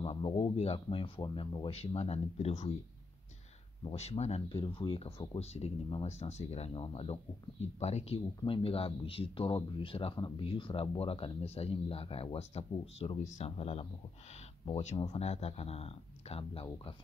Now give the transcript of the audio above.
Ma. Mɔgɔw bɛ ka kuma in fɔ, mais mɔgɔ si ma na ni preuve ye, mɔgɔ si ma na ni preuve ye k'a fɔ ko Sidiki ni Mama Sitan seginna ɲɔgɔn ma. Donc il paraît que o kuma in bɛ ka Bijou tɔɔrɔ. Bijou sera fana, Bijou fana bɔra ka nin message in bila a ka WhatsApp story sanfɛla la. Mɔgɔ caman fana y'a ta ka na k'a bila o ka.